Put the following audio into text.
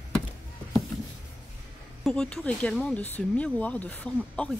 Retour également de ce miroir de forme